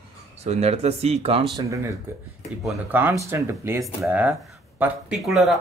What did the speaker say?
So இந்த இடத்துல C கான்ஸ்டன்ட்னு இருக்குது. இப்போ இந்த கான்ஸ்டன்ட் பிளேஸில் பர்டிகுலராக